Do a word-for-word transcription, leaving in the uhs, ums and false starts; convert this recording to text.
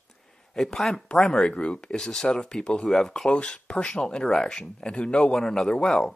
A prim- primary group is a set of people who have close personal interaction and who know one another well.